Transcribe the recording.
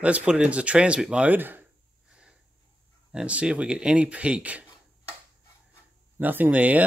Let's put it into transmit mode and see if we get any peak. Nothing there.